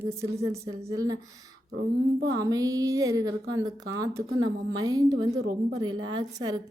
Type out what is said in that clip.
சிலு சிலு சிலு சிலுன்னு ரொம்ப அமைதியாக இருக்கிறதுக்கும் அந்த காற்றுக்கும் நம்ம மைண்டு வந்து ரொம்ப ரிலாக்ஸாக இருக்கும்.